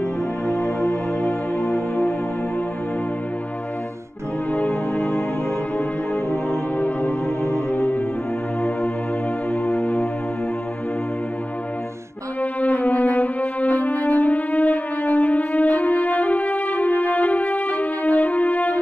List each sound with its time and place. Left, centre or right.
0.5 s music: centre
4.6 s music: centre
6.8 s music: left
9.5 s music: centre
12.4 s music: left